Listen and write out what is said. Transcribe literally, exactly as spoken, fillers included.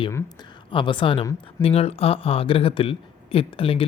അവസാനം നിങ്ങൾ ആ ആഗ്രഹത്തിൽ അല്ലെങ്കിൽ.